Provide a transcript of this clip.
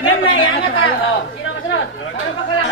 Sino masunod?